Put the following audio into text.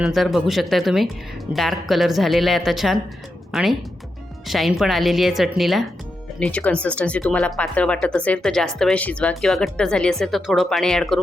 नंतर बघू शकताय तुम्ही, डार्क कलर झालेला आहे आता छान आणि शाईन पण आलेली आहे चटणीला. चटणीची कन्सिस्टन्सी तुम्हाला पातळ वाटत असेल तर जास्त वेळ शिजवा किंवा घट्ट झाली असेल तर थोडं पाणी ॲड करून.